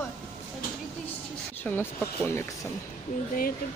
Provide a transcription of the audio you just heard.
Что у нас по комиксам? Да это.